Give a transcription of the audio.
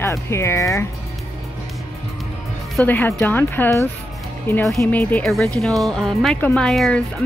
Up here. So they have Don Post. You know, he made the original Michael Myers.